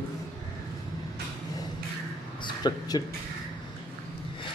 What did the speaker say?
Structure.